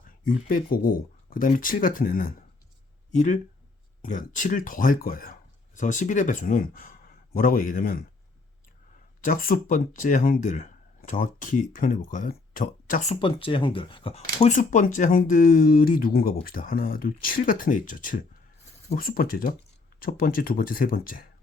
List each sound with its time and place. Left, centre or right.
0.3 s speech: left
9.2 s speech: left
13.1 s speech: centre